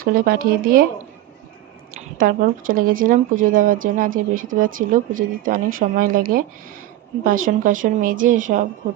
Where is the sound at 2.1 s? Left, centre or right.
Right.